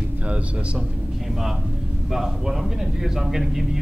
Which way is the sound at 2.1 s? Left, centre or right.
Centre.